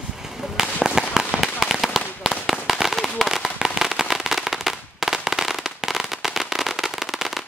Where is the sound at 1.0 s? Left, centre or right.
Centre.